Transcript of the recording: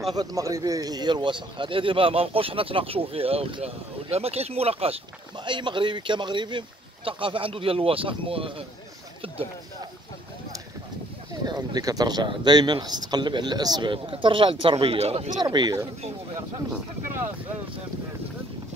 الثقافة المغربية هي الوسخ، هذه ما نبقاوش حنا نتناقشوا فيها ولا ما كاينش مناقشة. ما اي مغربي كمغربي الثقافة عنده ديال الوسخ في الدم. ملي كترجع دائما خص تقلب على الأسباب، كترجع للتربية، التربية.